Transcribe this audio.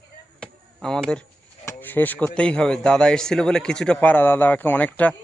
আমাদের শেষ করতেই হবে। দাদা এসেছিল বলে কিছুটা পারা, দাদাকে অনেকটা।